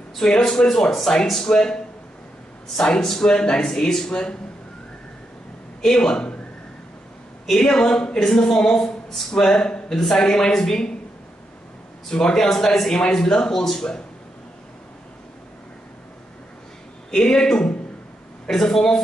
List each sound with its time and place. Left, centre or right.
0.4 s speech: centre
2.8 s speech: centre
5.8 s a man's voice: centre
7.4 s speech: centre
9.9 s speech: centre
12.1 s speech: centre
12.4 s speech: centre
12.9 s speech: left
17.1 s speech: centre